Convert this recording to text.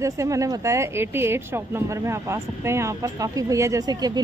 जैसे मैंने बताया 88 शॉप नंबर में आप आ सकते हैं। यहाँ पर काफ़ी भैया जैसे कि अभी।